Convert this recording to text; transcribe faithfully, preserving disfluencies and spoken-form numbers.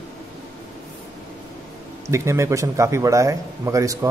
दिखने में क्वेश्चन काफ़ी बड़ा है, मगर इसको।